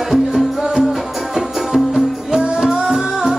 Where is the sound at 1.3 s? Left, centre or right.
Centre.